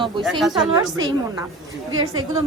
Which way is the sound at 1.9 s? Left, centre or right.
Right.